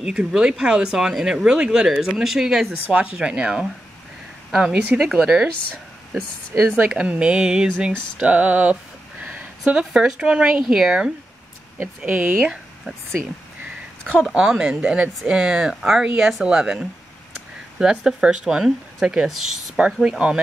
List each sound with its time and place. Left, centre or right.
0.0 s speech: centre
6.8 s speech: centre
12.0 s speech: centre
14.3 s speech: centre